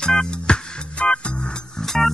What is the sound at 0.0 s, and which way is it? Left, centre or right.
Music, left.